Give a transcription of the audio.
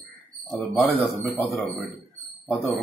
அதை பாரதிதாசன் போய் பார்த்துறாரு. போயிட்டு பார்த்து.